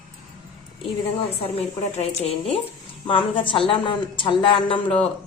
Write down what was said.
ఈ విధంగా ఒకసారి మీరు కూడా ట్రై చేయండి. మామూలుగా చల్ల అన్నంలో.